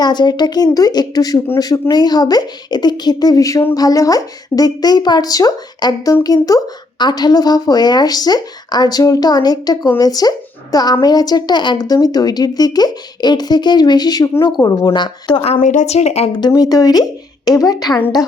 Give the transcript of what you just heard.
আচারটা কিন্তু একটু শুকনো শুকনোই হবে, এতে খেতে ভীষণ ভালো হয়। দেখতেই পারছো একদম কিন্তু আঠালো ভাব হয়ে আসছে আর ঝোলটা অনেকটা কমেছে। তো আমের আচারটা একদমই তৈরির দিকে, এর থেকে বেশি শুকনো করব না। তো আমের আচার একদমই তৈরি। এবার ঠান্ডা।